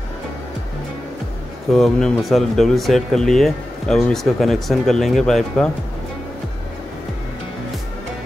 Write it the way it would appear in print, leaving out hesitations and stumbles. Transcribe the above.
तो हमने मसाला double set कर ली है। अब हम इसका कनेक्शन कर लेंगे पाइप का।